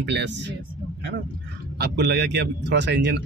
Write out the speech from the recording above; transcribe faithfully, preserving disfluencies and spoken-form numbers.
Plus है ना, आपको लगा कि अब थोड़ा सा इंजन।